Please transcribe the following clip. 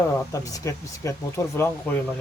Hatta bisiklet, motor falan koyuyorlar.